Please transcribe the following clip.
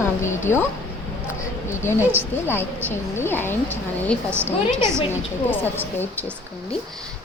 Video. Video నచ్చితే like చేయండి and ఛానల్ని ఫస్ట్ టైం చూస్తున్నట్లయితే సబ్స్క్రైబ్ చేసుకోండి.